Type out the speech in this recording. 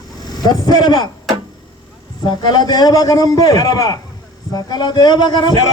దశరభ సకల దేవగణంబు శరభ సకల దేవగణం.